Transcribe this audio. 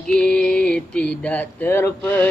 Tidak terpe.